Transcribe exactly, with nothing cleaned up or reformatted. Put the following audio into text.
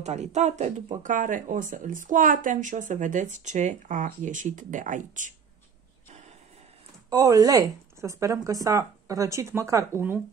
Totalitate, după care o să îl scoatem și o să vedeți ce a ieșit de aici. Ole! Să sperăm că s-a răcit măcar unul.